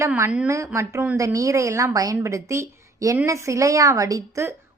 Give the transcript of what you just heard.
மண் மற்றும் இந்த நீரை எல்லாம் பயன்படுத்தி என்ன சிலையாக வடித்து.